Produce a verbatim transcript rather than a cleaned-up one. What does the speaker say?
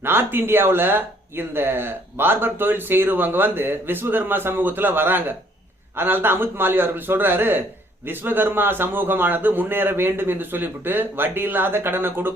North இந்தியாவில் இந்த barber தொழில் செய்கிறவங்க வந்து விஸ்வகர்மா சமூகத்தில் வராங்க. அதனால தான் அமித் மால்வியா அவர்கள் சொல்றாரு, விஸ்வகர்மா சமூகமானது முன்னேற வேண்டும் என்று சொல்லிவிட்டு வட்டி இல்லாத கடனை கொடு.